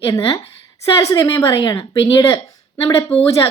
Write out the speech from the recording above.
എന്ന് സരസ്വതി അമ്മയും പറയുകയാണ്. പിന്നീട് നമ്മുടെ പൂജ